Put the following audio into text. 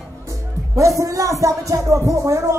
But you see the last time I tried to do a promo, you know.